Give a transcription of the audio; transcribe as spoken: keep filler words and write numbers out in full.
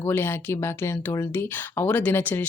ರಂಗೋಲಿ ಹಾಕಿ ಬಾಗಿಲನ್ನು ತೊಳೆದು ಅವರ ದಿನಚರಿ.